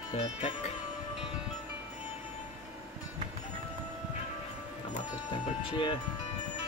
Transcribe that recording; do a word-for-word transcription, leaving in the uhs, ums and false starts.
The attack. About the temperature.